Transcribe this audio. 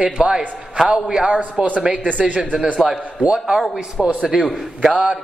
Advice, how we are supposed to make decisions in this life. What are we supposed to do? God